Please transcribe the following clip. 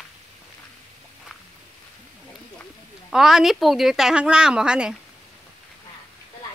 อ๋อ อันนี้ปลูกอยู่แต่ข้างล่างเหรอคะเนี่ย